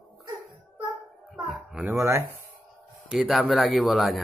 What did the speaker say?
Ini boleh. Kita ambil lagi bolanya.